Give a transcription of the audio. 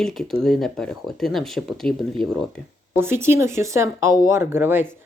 Тільки туди не переходь, ти нам ще потрібен в Європі. Офіційно Хюсем Ауар, гравець.